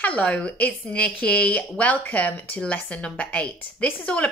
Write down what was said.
Hello, it's Nikki. Welcome to lesson number 8. This is all